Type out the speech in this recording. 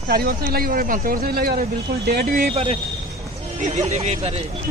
4 ବର୍ଷ ବି ଲାଗିପାରେ, 5 ବର୍ଷ ବି ଲାଗିପାରେ, ବିଲକୁଲ ଡେଟ୍ ବି ହେଇପାରେ। 2 ଦିନରେ ବି ହେଇପାରେ।